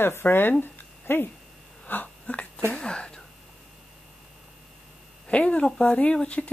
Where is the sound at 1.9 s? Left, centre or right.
Left.